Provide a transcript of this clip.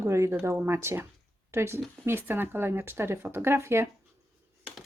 Góry i do dołu macie, czyli miejsce na kolejne 4 fotografie.